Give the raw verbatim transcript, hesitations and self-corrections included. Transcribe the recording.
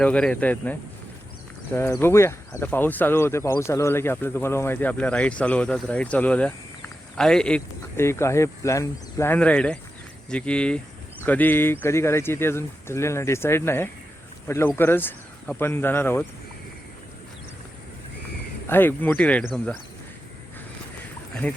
वगैरे येता येत नाही. तर बघूया, आता पाऊस चालू होतो. पाऊस चालू झाला की आपल्या, तुम्हाला माहिती आहे, आपल्या राईड चालू होतात. राईड चालू होत्या आहे. एक एक आहे plan plan ride आहे, जी की कधी कधी करायची ते अजून ठरलेलं नाही, डिसाईड नाही, बट लवकरच आपण जाणार आहोत. आहे एक मोठी राईड समजा आणि.